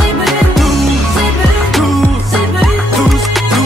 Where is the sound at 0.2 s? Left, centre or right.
Centre.